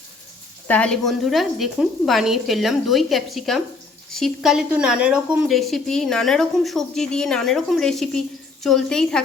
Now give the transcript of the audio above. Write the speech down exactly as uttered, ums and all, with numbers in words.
তাহলে বন্ধুরা দেখুন, বানিয়ে ফেললাম দই ক্যাপসিকাম। শীতকালে তো নানা রকম রেসিপি, নানা রকম সবজি দিয়ে নানা রকম রেসিপি চলতেই থাকে।